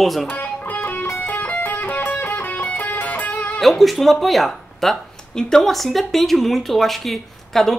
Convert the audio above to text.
Eu costumo apoiar, tá? Então, assim, depende muito, eu acho que cada um.